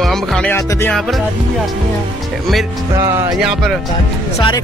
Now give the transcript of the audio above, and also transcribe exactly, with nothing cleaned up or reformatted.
हम खाने आते थे यहाँ पर। दादी भी आती है। मेरे हाँ, यहाँ पर सारे।